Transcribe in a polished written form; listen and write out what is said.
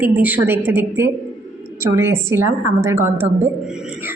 দৃশ্য দেখতে দেখতে চলে এসেছিলাম আমাদের গন্তব্যে।